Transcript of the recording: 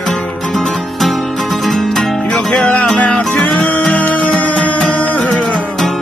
You don't care what I amount to.